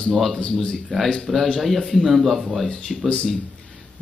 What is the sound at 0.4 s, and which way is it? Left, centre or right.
Speech, left.